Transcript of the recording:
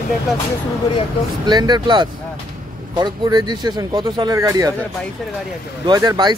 Splendor plus থেকে শুরু করি একদম। Splendor plus, Kharagpur registration, কত সালের গাড়ি আছে? 2022-এর গাড়ি আছে। 2022।